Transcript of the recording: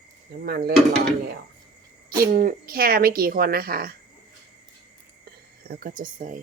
น้ำมันเริ่มร้อนแล้ว กินแค่ไม่กี่คนนะคะ แล้วก็จะใส่